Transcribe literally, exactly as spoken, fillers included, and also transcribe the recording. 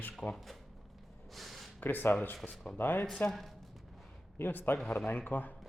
Ліжко. Кріселечко складається і ось так гарненько.